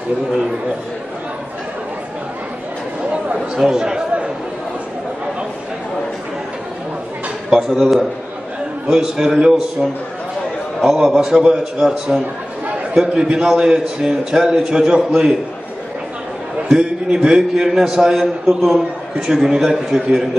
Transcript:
Eyvallah. Sağ olun. Paşa dada, toyuz hayırlı olsun. Allah başa boya çıkartsın. Köklü binalı etsin, çelli çocuklu. Büyüğünü büyük yerine sayın, tutun, küçüğünü de küçük yerinde.